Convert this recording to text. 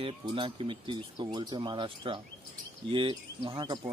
पूना की मिट्टी जिसको बोलते हैं महाराष्ट्र, ये वहाँ का।